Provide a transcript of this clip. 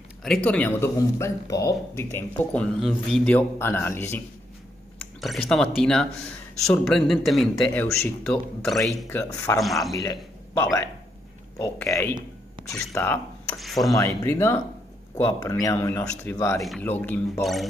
Ritorniamo dopo un bel po' di tempo con un video analisi, perché stamattina sorprendentemente è uscito Drake farmabile. Vabbè, ok, ci sta. Forma ibrida. Qua prendiamo i nostri vari login.